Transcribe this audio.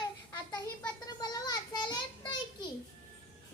आता ही पत्र मला वाचायला येत नाही की.